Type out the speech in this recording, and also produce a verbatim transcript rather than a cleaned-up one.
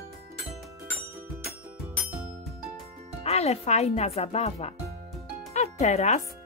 Ale fajna zabawa. A teraz